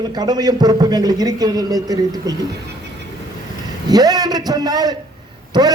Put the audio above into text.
கடமையும் பொறுப்பும் எங்களுக்கு இருக்கிறது என்பதை தெரிவித்துக் கொள்கின்றேன். ஏன் என்று சொன்னால்,